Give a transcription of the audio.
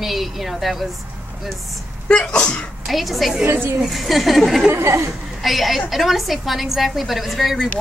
Me, you know, that was I hate to say I don't want to say fun exactly, but it was very rewarding.